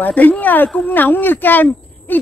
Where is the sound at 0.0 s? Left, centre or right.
Left.